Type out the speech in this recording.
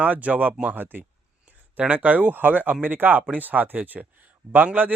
જવાબમાં હતી. તેણે કહ્યું, હવે અમેરિકા આપણી સાથે છે. બાંગ્લાદેશ.